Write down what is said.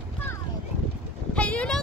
Hey, you know.